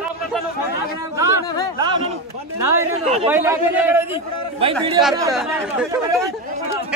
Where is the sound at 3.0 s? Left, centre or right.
Centre.